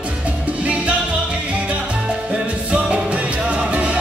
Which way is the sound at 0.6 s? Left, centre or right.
Right.